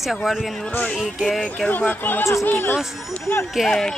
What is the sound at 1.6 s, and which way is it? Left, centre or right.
Speech, left.